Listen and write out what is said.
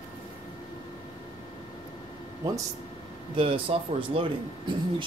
Once the software is loading, you